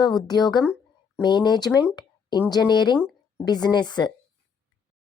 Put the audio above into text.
ఉద్యోగం, management, engineering, business.